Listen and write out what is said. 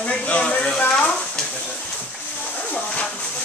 Making a move now.